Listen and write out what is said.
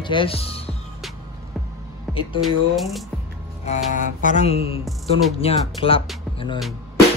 Chest. Ito yung parang tunog niya, clap, ganun.